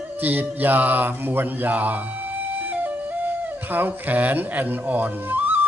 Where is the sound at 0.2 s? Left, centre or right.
Right.